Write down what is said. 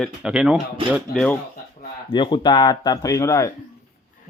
โอเคหนู เดี๋ยว ตักปลา เดี๋ยวคุณตาตามทำเองก็ได้